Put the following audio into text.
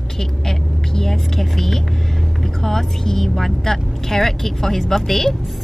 Cake at PS Cafe because he wanted carrot cake for his birthday.